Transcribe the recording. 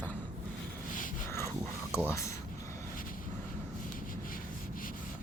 Фу, клас.